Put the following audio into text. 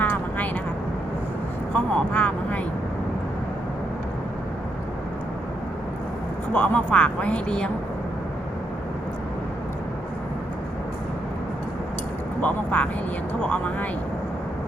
มาให้นะคะ เขาห่อผ้ามาให้ เขาบอกเอามาฝากไว้ให้เลี้ยง เขาบอกเอามาฝากให้เลี้ยง เขาบอกเอามาให้